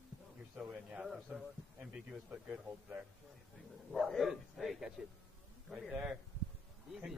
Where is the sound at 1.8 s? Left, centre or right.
Centre.